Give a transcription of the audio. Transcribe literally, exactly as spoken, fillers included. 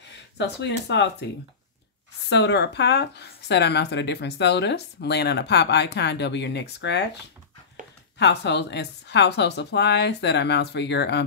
So sweet and salty. Soda or pop, set amounts of the different sodas. Land on a pop icon, double your next scratch. Household and household supplies, set amounts for your um,